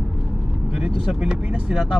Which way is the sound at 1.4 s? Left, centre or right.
Right.